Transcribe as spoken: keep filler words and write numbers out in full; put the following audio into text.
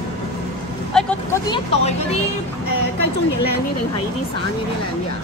誒，嗰嗰啲一袋嗰啲誒雞中翼靚啲定係呢啲散呢啲靚啲啊？